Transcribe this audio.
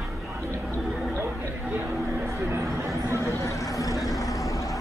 Okay, yeah, let's do that.